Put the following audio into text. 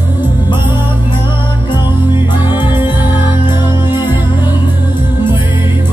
Bát ngát cao nguyên mây.